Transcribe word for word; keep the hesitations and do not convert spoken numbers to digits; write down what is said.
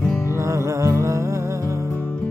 La la la.